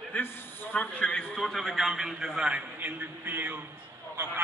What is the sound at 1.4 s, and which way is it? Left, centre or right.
A man's voice, centre.